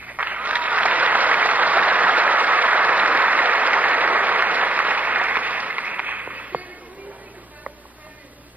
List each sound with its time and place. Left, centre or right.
0.0 s applause: right